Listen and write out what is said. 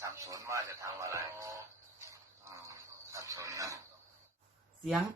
สับสนว่าจะทำอะไร สับสนนะ เสียง